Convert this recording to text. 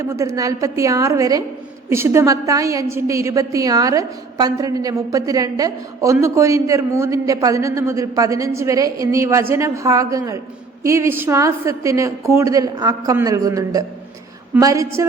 മുതൽ 46 വരെ, വിശുദ്ധ മത്തായി 5:26, 12:32, 1 കൊരിന്ത്യർ 3:11 മുതൽ 15 വരെ എന്നീ വചനഭാഗങ്ങൾ ഈ വിശ്വാസത്തിന് കൂടുതൽ ആക്കം നൽകുന്നുണ്ട്. മരിച്ചവർ.